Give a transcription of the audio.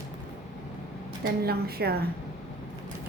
10 lang siya.